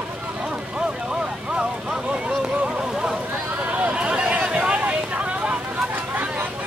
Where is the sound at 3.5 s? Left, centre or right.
Right.